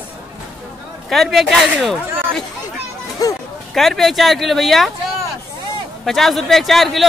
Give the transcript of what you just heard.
कै रुपये 4 किलो? कै रुपये 4 किलो भैया? 50 रुपये 4 किलो।